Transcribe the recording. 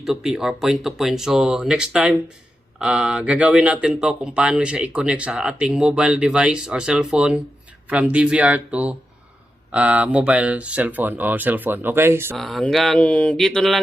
P2P or point to point. So next time, gagawin natin to kung paano siya i-connect sa ating mobile device or cellphone from DVR to mobile cellphone or cellphone. Okay? So, hanggang dito na lang.